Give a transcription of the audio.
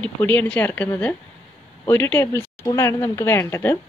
അരിപ്പൊടിയാണ് ചേർക്കുന്നത്. 1 ടേബിൾ സ്പൂണാണ് നമുക്ക് വേണ്ടത്.